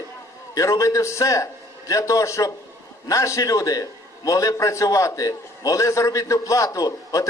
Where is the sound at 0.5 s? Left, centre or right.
Left.